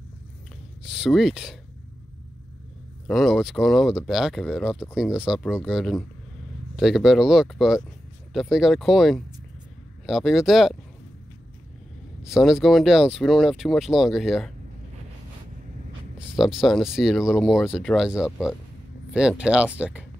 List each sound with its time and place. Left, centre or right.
0.8 s speech: centre
3.1 s speech: centre
12.2 s speech: centre
16.2 s speech: centre